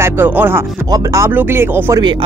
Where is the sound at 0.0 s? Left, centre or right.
Right.